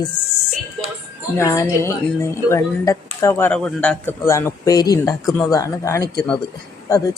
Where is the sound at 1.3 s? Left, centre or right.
Centre.